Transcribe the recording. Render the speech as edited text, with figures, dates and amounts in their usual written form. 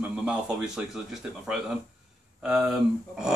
In my mouth, obviously, because I just hit my throat then.